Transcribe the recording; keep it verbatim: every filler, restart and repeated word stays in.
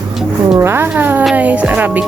Rice, Arabic.